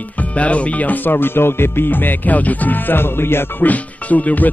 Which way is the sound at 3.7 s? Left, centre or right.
Left.